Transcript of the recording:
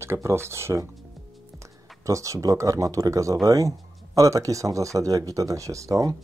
Prostszy blok armatury gazowej, ale taki sam w zasadzie jak w Vitodensie 100.